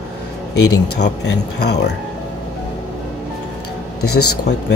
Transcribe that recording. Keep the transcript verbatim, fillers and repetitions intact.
aiding top-end power. This is quite